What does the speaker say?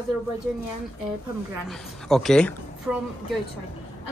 Azerbaijani pomegranate. Okay. From Göyçay.